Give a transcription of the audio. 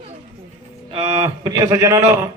प्रिय सज्जनांनो.